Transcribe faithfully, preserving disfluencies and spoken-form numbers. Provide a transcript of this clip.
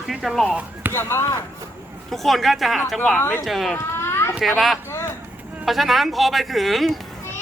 ที่จะหลอก ทุกคนก็จะหาจังหวะไม่เจอ โอเคป่ะ เพราะฉะนั้นพอไปถึง